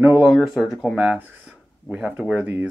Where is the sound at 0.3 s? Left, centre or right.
Centre.